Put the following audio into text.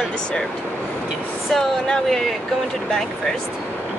Deserved. Yes. So now we're going to the bank first.